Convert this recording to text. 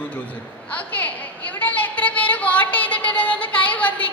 ചോദിച്ചത്. ഓക്കെ, ഇവിടെ എത്ര പേര് വോട്ട് ചെയ്തിട്ടുണ്ടെന്ന് കൈ.